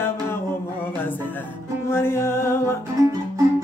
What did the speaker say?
Mariama.